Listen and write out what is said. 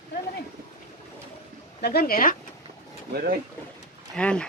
Daghan kay na. Meron. Ayan.